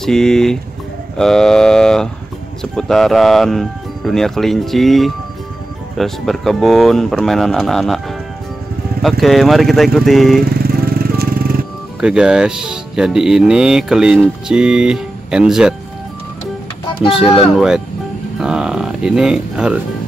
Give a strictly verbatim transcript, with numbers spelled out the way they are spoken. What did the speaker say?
Eh, seputaran dunia kelinci, terus berkebun, permainan anak-anak. Oke, mari kita ikuti. Oke guys, jadi ini kelinci N Z, New Zealand White. Nah, ini